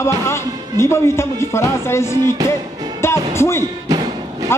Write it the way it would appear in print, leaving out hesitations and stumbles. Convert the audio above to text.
Aba nibo bita mu gifaransa les unités d'appui.